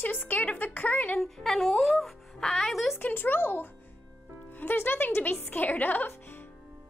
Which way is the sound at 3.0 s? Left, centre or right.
Left.